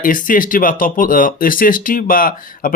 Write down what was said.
SC ST বা SC ST বা।